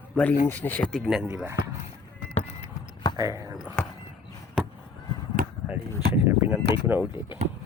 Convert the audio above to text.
Malinis na siya tignan, di ba? Ayan. Malinis na siya. Pinantay ko na uli.